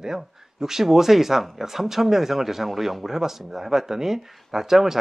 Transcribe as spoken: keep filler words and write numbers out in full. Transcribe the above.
육십오 세 이상 약 삼천 명 이상을 대상으로 연구를 해봤습니다. 해봤더니 낮잠을